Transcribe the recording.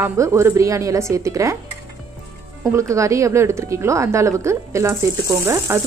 ஒரு பிரியாணி எல்லாம் சேர்த்துக்கிறேன். உங்களுக்கு கறி எவ்வளோ எடுத்துருக்கீங்களோ அந்த அளவுக்கு எல்லாம் சேர்த்துக்கோங்க. அது